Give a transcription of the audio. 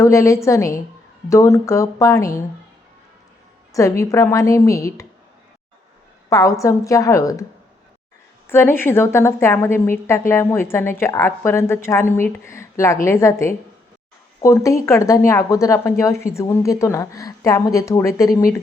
शिजवलेले चणे, 2 कप पाणी, चवीप्रमाणे मीठ, पाव चमचा हळद. चणे शिजवतानाच त्यामध्ये मीठ टाकल्यामुळे चण्याच्या आतपर्यंत छान मीठ लागले जाते. कोणतेही कडधान्य अगोदर आपण जेव्हा शिजवून घेतो ना, त्यामध्ये थोडे तरी मीठ.